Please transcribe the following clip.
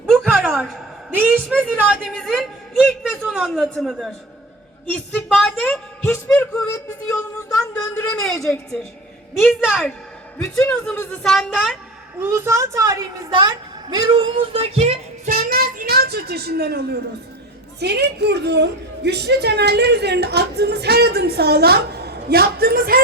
Bu karar değişmez irademizin ilk ve son anlatımıdır. İstikbalde hiçbir kuvvet bizi yolumuzdan döndüremeyecektir. Bizler bütün hızımızı senden, ulusal tarihimizden ve ruhumuzdaki sönmez inanç ateşinden alıyoruz. Senin kurduğun güçlü temeller üzerinde attığımız her adım sağlam, yaptığımız her